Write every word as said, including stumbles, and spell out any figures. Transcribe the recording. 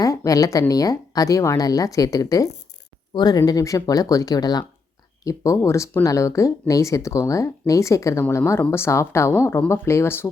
வெள்ளை தண்ணியை அதே வாணலில் சேர்த்துக்கிட்டு ஒரு ரெண்டு நிமிஷம் போல் கொதிக்க விடலாம். இப்போது ஒரு ஸ்பூன் அளவுக்கு நெய் சேர்த்துக்கோங்க. நெய் சேர்க்கறது மூலமாக ரொம்ப சாஃப்டாகவும் ரொம்ப ஃப்ளேவர்.